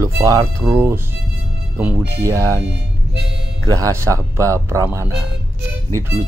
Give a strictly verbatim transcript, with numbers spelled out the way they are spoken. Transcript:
Boulevard terus, kemudian Graha Saba Pramana. Ini dulu.